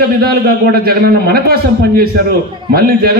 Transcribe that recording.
విధాలుగా కూడా జగనన్న మన కోసం పనిచేశారు. మళ్ళీ జగన్.